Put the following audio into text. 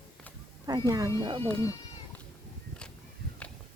พาย่างเลาะเบิ่ง